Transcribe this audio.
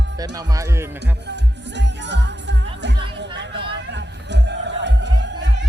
เต็นท์เอามาเองนะครับ